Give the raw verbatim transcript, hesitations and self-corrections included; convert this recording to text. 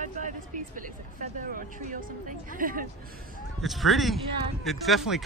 By this piece, but it looks like a feather or a tree or something. It's pretty. Yeah. It definitely.